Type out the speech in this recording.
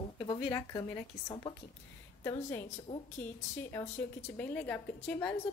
Eu vou virar a câmera aqui só um pouquinho. Então, gente, o kit, eu achei o kit bem legal, porque tinha várias